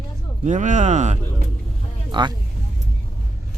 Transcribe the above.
নেমে আয়। আয়।